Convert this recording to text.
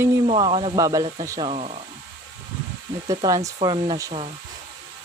Yun yung mukha ko, nagbabalat na siya. Oh. Nagta-transform na siya.